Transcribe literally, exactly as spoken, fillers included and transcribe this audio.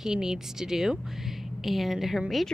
He needs to do. And her major